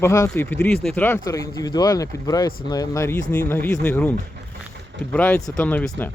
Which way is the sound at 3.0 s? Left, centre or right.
Left.